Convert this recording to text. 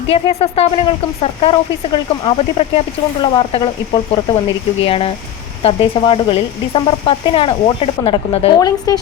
വിദ്യാഭ്യാസ സ്ഥാപനങ്ങൾക്കും സർക്കാർ ഓഫീസുകൾക്കും അവധി പ്രഖ്യാപിച്ചുകൊണ്ടുള്ള വാർത്തകളും ഇപ്പോൾ പുറത്തു വന്നിരിക്കുകയാണ്. തദ്ദേശ വാർഡുകളിൽ ഡിസംബർ 10-നാണ് വോട്ടെടുപ്പ് നടക്കുന്നത്. പോളിംഗ്.